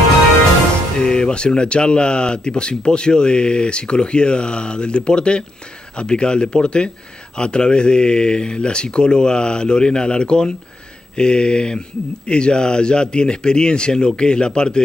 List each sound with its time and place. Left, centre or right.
0.9 s speech: left